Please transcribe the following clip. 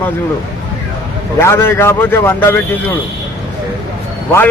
చూడు, 50 కాకపోతే 100 పెట్టి చూడు. వాళ్ళ.